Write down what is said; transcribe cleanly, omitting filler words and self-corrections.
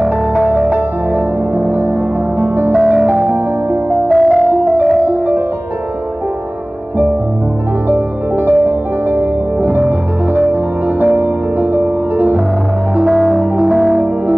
(no speech)